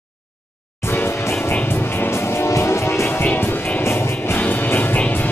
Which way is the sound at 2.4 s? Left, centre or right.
Left.